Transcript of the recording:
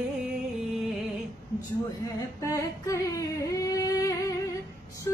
जो है पैकर।